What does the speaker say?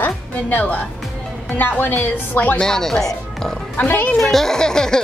Vanilla. And that one is white chocolate. Oh. I'm going to.